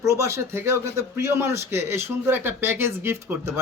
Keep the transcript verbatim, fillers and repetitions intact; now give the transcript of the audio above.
প্রবাসে থেকেও কিন্তু প্রিয় মানুষকে এই সুন্দর একটা প্যাকেজ গিফট করতে পারে।